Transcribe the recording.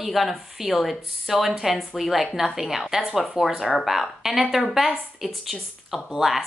You're gonna feel it so intensely like nothing else. That's what fours are about. And at their best, it's just a blast.